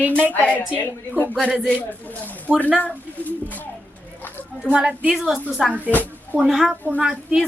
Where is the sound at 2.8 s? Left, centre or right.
Left.